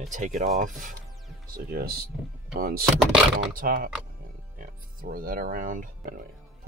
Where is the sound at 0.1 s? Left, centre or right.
Right.